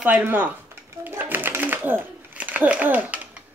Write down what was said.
Fight them off.